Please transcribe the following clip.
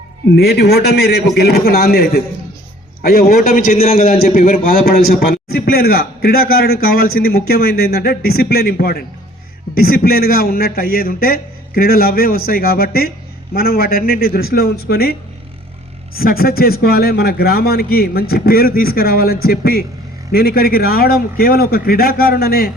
నేటి ఓటమి రేపు గెలుపుకు నాంది అవుతుంది. అయ్యో ఓటమి చెందినాం కదా అని చెప్పి ఎవరు బాధపడాల్సిన పని. డిసిప్లిన్గా క్రీడాకారుడికి కావాల్సింది ముఖ్యమైనది ఏంటంటే డిసిప్లిన్ ఇంపార్టెంట్. డిసిప్లిన్గా ఉన్నట్టు అయ్యేది ఉంటే క్రీడలు అవే వస్తాయి. కాబట్టి మనం వాటన్నింటినీ దృష్టిలో ఉంచుకొని సక్సెస్ చేసుకోవాలి, మన గ్రామానికి మంచి పేరు తీసుకురావాలని చెప్పి నేను ఇక్కడికి రావడం కేవలం ఒక క్రీడాకారుడనే.